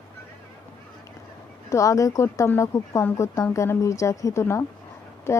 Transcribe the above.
তো আগে করতাম না, খুব কম করতাম, কেন মির্জা খেত না। তো।